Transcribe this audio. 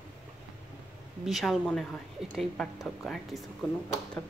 বিশাল মনে হয়। এটাই পার্থক্য, আর কিছু কোনো পার্থক্য।